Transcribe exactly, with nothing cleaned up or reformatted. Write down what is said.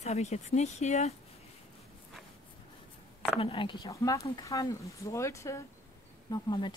Das habe ich jetzt nicht hier, was man eigentlich auch machen kann und sollte. Nochmal mit.